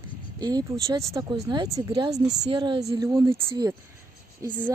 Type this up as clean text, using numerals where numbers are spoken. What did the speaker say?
И получается такой, знаете, грязный серо-зеленый цвет. Из-за